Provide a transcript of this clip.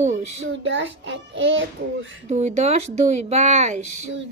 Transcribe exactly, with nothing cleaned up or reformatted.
দুই দশ এক একুশ। দুই দশ দুই বাইশ। দুই।